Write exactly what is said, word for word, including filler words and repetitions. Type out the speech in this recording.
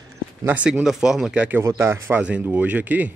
Na segunda fórmula, que é a que eu vou estar fazendo hoje aqui,